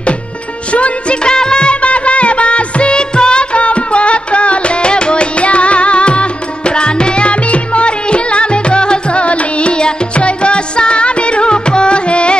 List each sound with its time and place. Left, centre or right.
0.7 s music of bollywood: left
1.2 s music: left
1.8 s music: left
9.2 s music: left